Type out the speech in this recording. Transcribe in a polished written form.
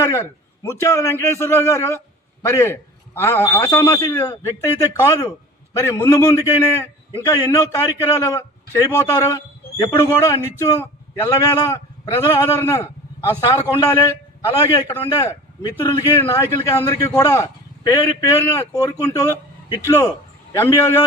గారు ముత్యాల వెంకటేశ్వరరావు గారు మరి ఆషామాషి వ్యక్తి అయితే కాదు. మరి ముందు ముందుకైనా ఇంకా ఎన్నో కార్యక్రమాలు చేయబోతారు. ఎప్పుడు కూడా నిత్యం ఎల్లవేళ ప్రజల ఆదరణ ఆ సార్కు ఉండాలి. అలాగే ఇక్కడ ఉండే మిత్రులకి, నాయకులకి అందరికీ కూడా పేరు పేరున కోరుకుంటూ ఇట్లు ఎంబీఏ గారు.